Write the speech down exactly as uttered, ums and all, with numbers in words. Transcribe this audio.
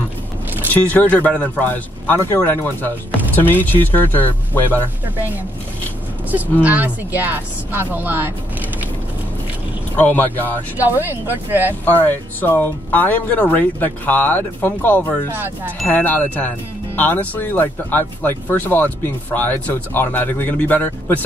Cheese curds are better than fries. I don't care what anyone says. To me, cheese curds are way better. They're banging. It's just mm. honestly gas, not gonna lie. Oh my gosh. Y'all, we're eating good today. All right, so I am gonna rate the cod from Culver's ten out of ten. Mm-hmm. Honestly, like, the, I like first of all, it's being fried, so it's automatically gonna be better. But